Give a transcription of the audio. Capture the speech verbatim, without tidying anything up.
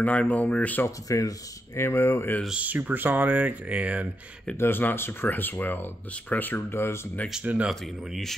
nine millimeter self-defense ammo is supersonic and it does not suppress well. The suppressor does next to nothing when you shoot.